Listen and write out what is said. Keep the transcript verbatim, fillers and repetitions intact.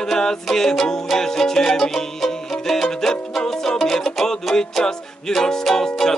Teraz nie uwierzycie mi, gdym wdepnął sobie w podły czas newyorską.